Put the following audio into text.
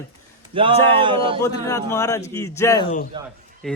জয় বাবা বদ্রীনাথ মহারাজ কি জয় হো।